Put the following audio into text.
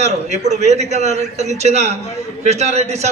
ఇప్పుడు వేదిక అలంకరించిన కృష్ణారెడ్డి సార్.